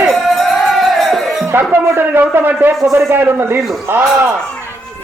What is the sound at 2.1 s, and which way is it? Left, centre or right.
A man's voice, right.